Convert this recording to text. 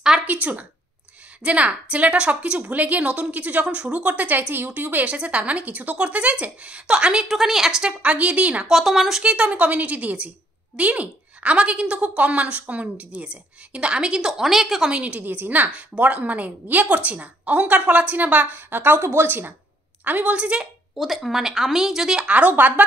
আর কিচ্ছু না। যে না, ছেলেটা সব কিছু ভুলে গিয়ে নতুন কিছু যখন শুরু করতে চাইছে, ইউটিউবে এসেছে, তার মানে কিছু তো করতে চাইছে, তো আমি একটুখানি এক স্টেপ আগিয়ে দিই না। কত মানুষকেই তো আমি কমিউনিটি দিয়েছি, দিইনি? আমাকে কিন্তু খুব কম মানুষ কমিউনিটি দিয়েছে, কিন্তু আমি কিন্তু অনেককে কমিউনিটি দিয়েছি। না বড় মানে ইয়ে করছি না, অহংকার ফলাচ্ছি না বা কাউকে বলছি না। আমি বলছি যে ওদের মানে আমি যদি আরও বাদ।